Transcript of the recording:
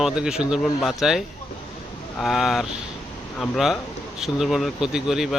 আমাদেরকে সুন্দরবন বাঁচায়, আর আমরা সুন্দরবনের ক্ষতি করি বা।